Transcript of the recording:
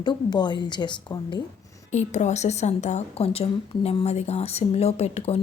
Boil చేసుకోండి. ఈ process అంతా కొంచెం నెమ్మదిగా సిమ్లో పెట్టుకొని.